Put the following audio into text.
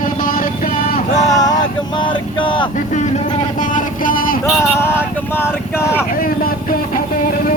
মার্কা। ট্রাক মার্কা। বিপিনুরের মার্কা। ট্রাক মার্কা। এই মাত্র খবর।